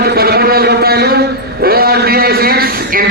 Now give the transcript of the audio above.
13,000 రూపాయలు. ORBI seeds.